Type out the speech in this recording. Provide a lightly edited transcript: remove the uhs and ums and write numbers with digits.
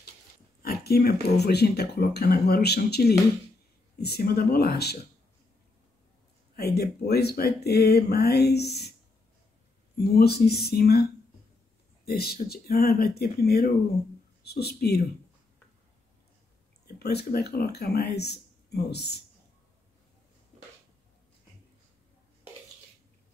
Aqui, meu povo, a gente tá colocando agora o chantilly em cima da bolacha. Aí depois vai ter mais mousse em cima. Vai ter primeiro o suspiro. Depois que vai colocar mais mousse.